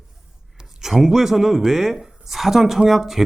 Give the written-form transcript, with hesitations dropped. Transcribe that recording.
정부에서는 왜 사전청약